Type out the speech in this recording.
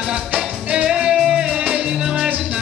Ei, ei, não é de nada.